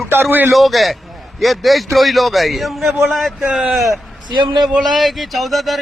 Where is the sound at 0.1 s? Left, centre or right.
Right.